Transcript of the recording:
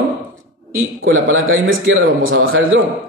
Y con la palanca de mi izquierda vamos a bajar el dron.